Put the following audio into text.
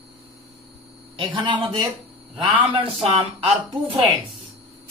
এখানে আমাদের Ram and Shyam are two friends.